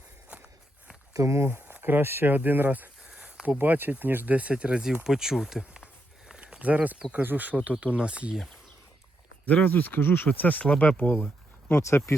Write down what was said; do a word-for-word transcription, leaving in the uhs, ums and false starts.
Тому краще один раз побачити, ніж десять разів почути. Зараз покажу, що тут у нас є. Зразу скажу, що це слабе поле. Ну, це.